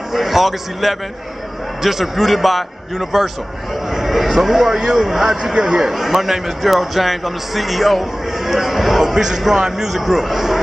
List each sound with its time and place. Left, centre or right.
0.1 s a man's voice: centre
5.4 s a man's voice: right
5.9 s a man's voice: centre
9.0 s a man's voice: centre
9.9 s a man's voice: centre